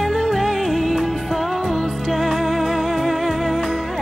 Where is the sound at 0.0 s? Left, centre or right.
Centre.